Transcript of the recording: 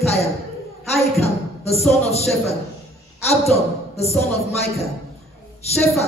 Ahikam, the son of Shaphan, Abdon, the son of Micah, Shaphan.